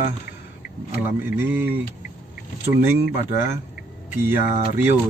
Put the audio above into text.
Malam ini tuning pada Kia Rio.